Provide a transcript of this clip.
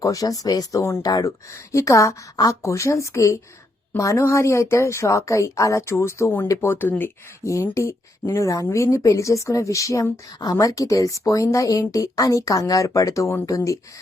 Questions వేస్తూ ఉంటాడు. ఇక ఆ క్వశ్చన్స్కి మనోహరి అయితే షాక్ అయి అలా చూస్తూ ఉండిపోతుంది. ఏంటి, నేను రణ్వీర్ని పెళ్లి చేసుకున్న విషయం అమర్కి తెలిసిపోయిందా ఏంటి అని కంగారు పడుతూ ఉంటుంది.